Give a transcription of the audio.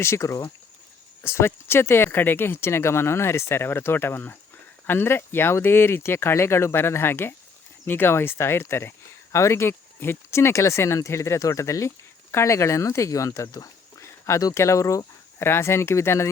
ಕೃಷಿಕರು ಸ್ವಚ್ಛತೆಯ ಕಡೆಗೆ ಹೆಚ್ಚಿನ ಗಮನವನ್ನು ಹರಿಸ್ತಾರೆ ಅವರ ತೋಟವನ್ನು. ಅಂದರೆ ಯಾವುದೇ ರೀತಿಯ ಕಳೆಗಳು ಬರದ ಹಾಗೆ ನಿಗಾ ವಹಿಸ್ತಾ ಇರ್ತಾರೆ. ಅವರಿಗೆ ಹೆಚ್ಚಿನ ಕೆಲಸ ಏನಂತ ಹೇಳಿದರೆ ತೋಟದಲ್ಲಿ ಕಳೆಗಳನ್ನು ತೆಗೆಯುವಂಥದ್ದು. ಅದು ಕೆಲವರು ರಾಸಾಯನಿಕ ವಿಧಾನದಿಂದ.